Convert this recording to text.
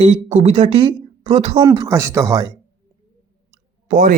এই কবিতাটি প্রথম প্রকাশিত হয়। পরে।